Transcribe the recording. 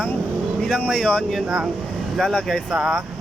Bilang na yon, yun ang ilalagay sa